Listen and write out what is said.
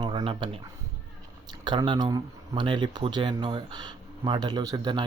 ನೋಡೋಣ ಬನ್ನಿ. ಕರ್ಣನು ಮನೆಯಲ್ಲಿ ಪೂಜೆಯನ್ನು ಮಾಡಲು ಸಿದ್ಧನಾಗಿ.